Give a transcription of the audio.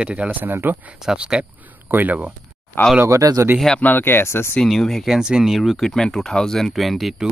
তেতিয়াহ'লে চেনেলটো ছাবস্ক্ৰাইব কৰি ল'ব। আৰু লগতে যদিহে আপোনালোকে SSC new vacancy, new recruitment 2022।